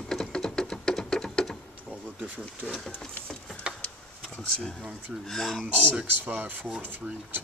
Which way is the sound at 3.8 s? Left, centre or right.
Centre.